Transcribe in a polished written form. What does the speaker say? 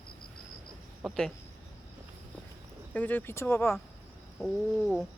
어때? 여기저기 비춰봐봐. 오.